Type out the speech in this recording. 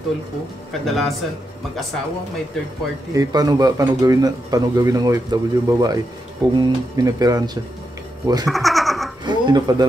Tulfo. Kadalasan mag-asawa may third party. Eh, paano gawin ng OFW yung babae kung pinaperahan siya? Wala. Oo. Pinapadala.